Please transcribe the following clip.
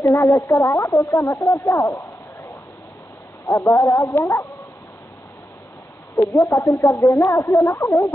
इतना लश्कर आया तो उसका मतलब क्या हो? और बहरहाल जो है ना, तो ये कत्ल कर देना असले नहीं।